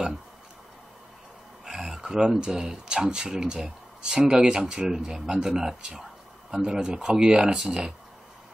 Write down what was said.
그런 이제 장치를 이제 생각의 장치를 이제 만들어 놨죠. 만들어서 거기에 안에서 이제.